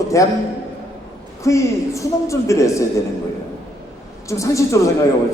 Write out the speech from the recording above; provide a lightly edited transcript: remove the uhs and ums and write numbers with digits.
대한 거의 수능 준비를 했어야 되는 거예요. 좀 상식적으로 생각해 보세요.